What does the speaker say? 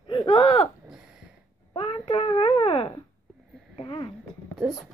Oh! What the heck? That. This.